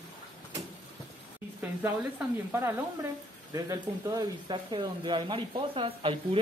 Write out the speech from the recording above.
Indispensables también para el hombre, desde el punto de vista que donde hay mariposas hay pureza.